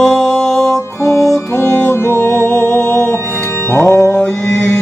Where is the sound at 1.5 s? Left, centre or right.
Left.